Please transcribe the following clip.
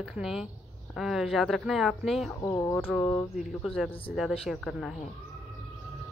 याद रखना है आपने और वीडियो को ज़्यादा से ज़्यादा शेयर करना है।